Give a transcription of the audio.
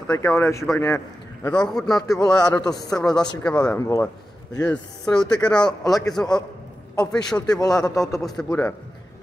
Teďka on je v Šubrně, na to ochutnat, ty vole, a do toho srovnat s dalším kebabem, vole. Takže sledujte kanál Lucky Official, ty vole, a to prostě bude.